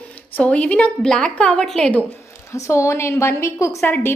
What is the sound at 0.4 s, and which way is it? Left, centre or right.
A woman's voice, centre.